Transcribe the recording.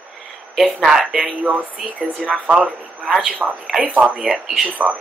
If not, then you won't see because you're not following me. Why aren't you following me? Are you following me yet? You should follow me.